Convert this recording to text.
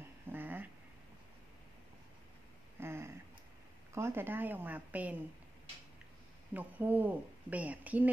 นะ ก็จะได้ออกมาเป็น นกฮูกแบบที่